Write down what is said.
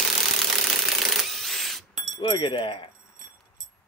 Look at that.